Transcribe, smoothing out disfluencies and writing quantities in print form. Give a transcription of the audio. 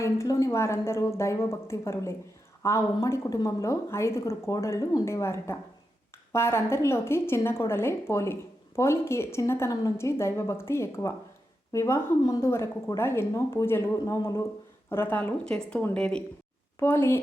ఇంట్లోని వారందరూ దైవభక్తి పరులే. ఆ ఉమ్మడి కుటుంబంలో 5 కోడళ్ళు ఉండేవారట. వారందరిలోకి చిన్న కోడలే పోలి. పోలికి చిన్నతనం నుంచి దైవభక్తి ఎక్కువ. వివాహం ముందు వరకు కూడా ఎన్నో పూజలు, నోములు, వ్రతాలు చేస్తూ ఉండేది. పోలి.